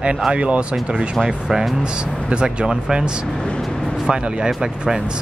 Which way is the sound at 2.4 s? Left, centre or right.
Right.